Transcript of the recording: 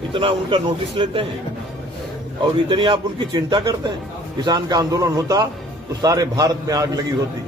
इतना उनका नोटिस लेते हैं और इतनी आप उनकी चिंता करते हैं। किसान का आंदोलन होता तो सारे भारत में आग लगी होती।